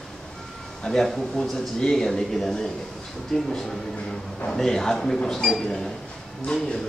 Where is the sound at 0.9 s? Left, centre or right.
Centre.